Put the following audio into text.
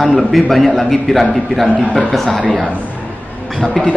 Lebih banyak lagi piranti-piranti berkeseharian, tapi tidak.